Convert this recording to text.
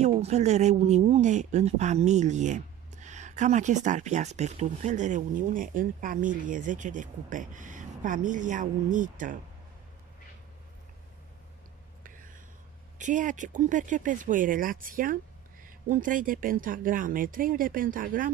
Un fel de reuniune în familie. Cam acesta ar fi aspectul, un fel de reuniune în familie, 10 de cupe, familia unită. Cum percepeți voi relația? Un 3 de pentagrame. 3 de pentagrame.